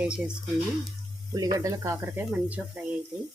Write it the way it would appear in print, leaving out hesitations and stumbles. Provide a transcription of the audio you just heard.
వేసేసుకుందాం. ఉల్లిగడ్డలు కాకరకాయ మంచిగా ఫ్రై అవుతాయి.